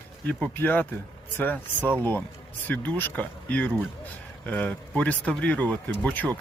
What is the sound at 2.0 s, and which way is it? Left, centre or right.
Speech, left.